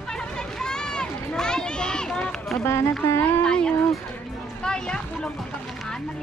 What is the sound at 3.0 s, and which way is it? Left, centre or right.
Speech, left.